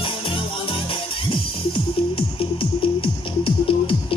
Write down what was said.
(no speech)